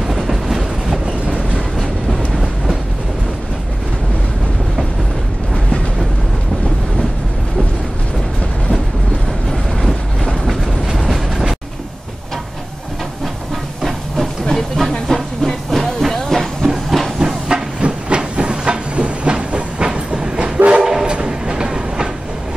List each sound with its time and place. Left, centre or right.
0.0 s train: centre
1.0 s train: centre
1.8 s train: centre
10.9 s train: centre
13.8 s steam: centre
14.5 s train: centre
17.2 s train: centre
17.7 s train: right
20.5 s train: right
20.8 s train: centre